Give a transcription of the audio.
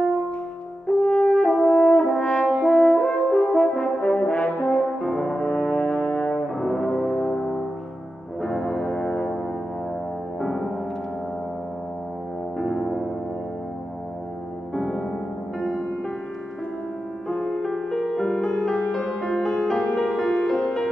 (no speech)